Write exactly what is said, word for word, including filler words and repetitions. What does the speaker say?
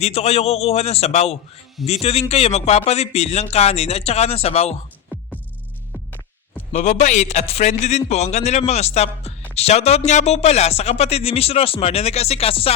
Dito kayo kukuha ng sabaw. Dito rin kayo magpaparefill ng kanin at saka ng sabaw. Mababait at friendly din po ang kanilang mga staff. Shoutout nga po pala sa kapatid ni Miss Rosmar na nag-asikaso sa